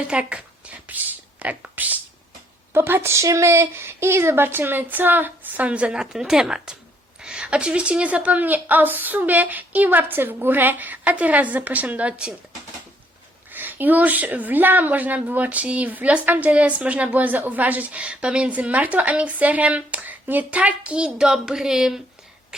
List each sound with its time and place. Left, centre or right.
0.1 s a woman's voice: centre
13.5 s a sound: right
14.3 s a woman's voice: right; by 22.0 s centre